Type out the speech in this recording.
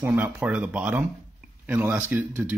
Form out part of the bottom, and it'll ask you to do